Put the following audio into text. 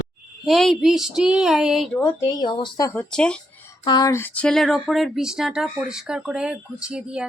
এই বৃষ্টি আর এই রোদ, এই অবস্থা হচ্ছে। আর ছেলের ওপরের বিছনাটা পরিষ্কার করে গুছিয়ে দিয়ে।